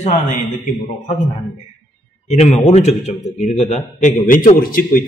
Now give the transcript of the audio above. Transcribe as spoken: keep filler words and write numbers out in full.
최소한의 느낌으로 확인하는 거예요. 이러면 오른쪽이 좀 더 길거든. 그러니까 왼쪽으로 찍고 있다.